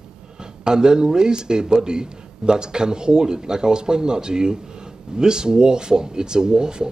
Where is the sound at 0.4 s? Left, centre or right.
Right.